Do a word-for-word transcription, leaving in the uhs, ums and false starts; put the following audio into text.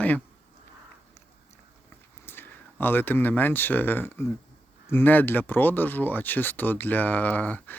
Але тим не менше, не для продажу, а чисто для.